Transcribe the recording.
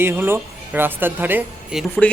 এই হলো রাস্তার ধারে এর উপরে।